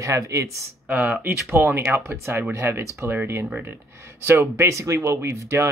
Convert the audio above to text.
Have its each pole on the output side would have its polarity inverted. So basically what we've done